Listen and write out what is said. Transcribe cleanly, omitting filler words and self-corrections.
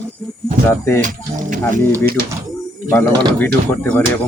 যাতে আমি ভালো ভালো ভিডিও করতে পারি এবং।